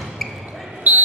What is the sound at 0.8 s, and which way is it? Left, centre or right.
Basketball bounce, right.